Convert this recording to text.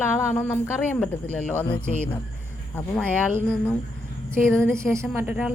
ആളാണോ നമുക്കറിയാൻ പറ്റത്തില്ലല്ലോ വന്ന് ചെയ്യുന്നത്. അപ്പം അയാളിൽ നിന്നും ചെയ്തതിന് ശേഷം മറ്റൊരാൾ.